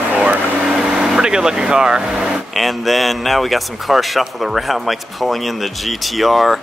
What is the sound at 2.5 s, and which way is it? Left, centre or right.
Speech, centre.